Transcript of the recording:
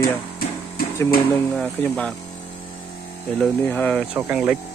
ជាមួយនឹងខ្ញុំបាទឥឡូវនេះឈរខាងលិច។